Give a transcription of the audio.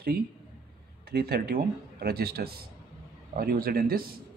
3 330 ohm resistors are used in this.